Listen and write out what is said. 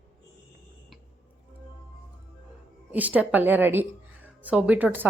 ಇಷ್ಟೇ ಪಲ್ಯ ready. So beetroot.